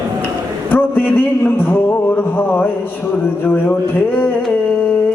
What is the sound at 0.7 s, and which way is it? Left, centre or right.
A man's voice, left.